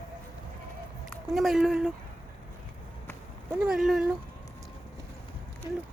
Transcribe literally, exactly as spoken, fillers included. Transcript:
꽃님아 일로 일로. 꽃님아 일로 일로. 일로.